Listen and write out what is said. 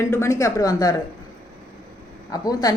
2 மணிக்கு அப்படி வந்தார். அப்பவும் தண்ணி.